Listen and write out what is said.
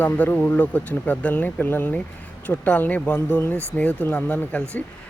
అందరూ ఊళ్ళోకి వచ్చిన పెద్దల్ని, పిల్లల్ని, చుట్టాలని, బంధువుల్ని, స్నేహితుల్ని అందరినీ కలిసి.